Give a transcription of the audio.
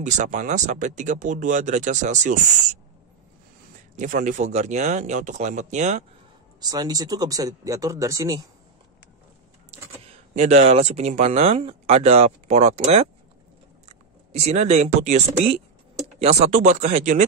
Bisa panas sampai 32 derajat Celcius. Ini front defoggernya, ini auto climate-nya. Selain di situ juga bisa diatur dari sini. Ini ada laci penyimpanan, ada power outlet. Di sini ada input USB. Yang satu buat ke head unit.